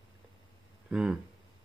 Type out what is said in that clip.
Mm.